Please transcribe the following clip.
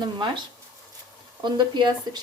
Var. Onu da piyazlık.